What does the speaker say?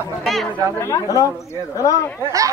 चलो चलो।